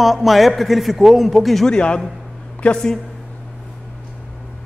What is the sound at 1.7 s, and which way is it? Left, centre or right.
A man's voice, left.